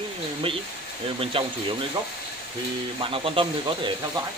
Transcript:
Mỹ. Mình trồng chủ yếu lấy gốc. Thì bạn nào quan tâm thì có thể theo dõi.